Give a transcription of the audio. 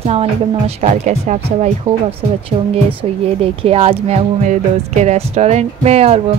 अस्सलाम वालेकुम, नमस्कार, कैसे आप सब? I hope आप सब अच्छे होंगे। सो ये देखिए, आज मैं हूँ मेरे दोस्त के रेस्टोरेंट में और वो।